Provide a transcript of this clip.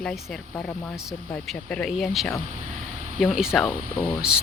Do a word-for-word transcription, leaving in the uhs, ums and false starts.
Fertilizer para ma-survive siya. Pero iyan siya, oh. Yung isa, oh, oh.